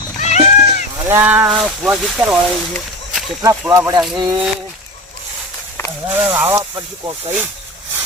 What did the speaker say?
અલ્યા, ફુવા કેટલા વાળા છે? કેટલા ફુવા પડ્યા છે? હવે વાવા પડશે કોક કરી.